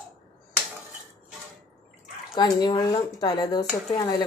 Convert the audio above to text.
കഞ്ഞിവെള്ളം തലേദിവസത്തെ ആണെങ്കിലും.